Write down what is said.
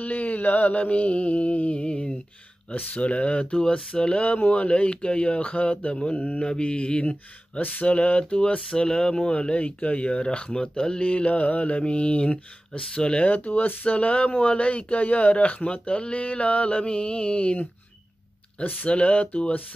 للعالمين. الصلاة والسلام عليك يا خاتم النبيين. الصلاة والسلام عليك يا رحمة للعالمين. الصلاة والسلام عليك يا رحمة للعالمين. الصلاة.